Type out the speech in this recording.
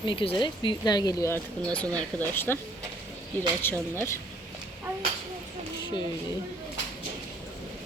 Bitmek üzere. Büyükler geliyor artık bundan sonra arkadaşlar. Bir açanlar. Şöyle.